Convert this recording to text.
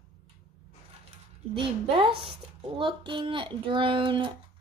The best looking drone